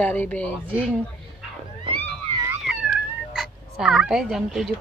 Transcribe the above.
Dari Beijing sampai jam 7.